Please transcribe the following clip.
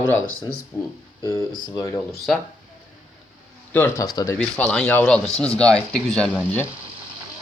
Alırsınız bu ısı böyle olursa. 4 haftada bir falan yavru alırsınız. Gayet de güzel bence.